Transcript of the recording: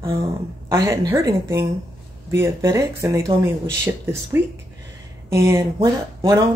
I hadn't heard anything via FedEx, and they told me it was shipped this week, and went on.